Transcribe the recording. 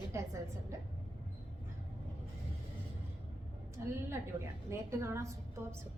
Tassels ഉണ്ട്. നല്ല അടിപൊളിയാണ്. നേരിട്ട് കാണാൻ സൂപ്പർ.